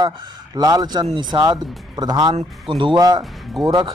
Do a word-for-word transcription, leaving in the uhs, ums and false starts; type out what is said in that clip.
Lalchand Nishad Pradhan कुंदुआ, Gorakh.